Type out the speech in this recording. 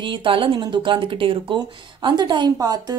தலை நிமிர்ந்து உட்காந்துக்கிட்டே இருக்கும். அந்த டைம் பார்த்து.